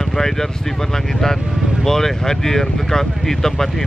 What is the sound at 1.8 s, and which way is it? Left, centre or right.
Speech, centre.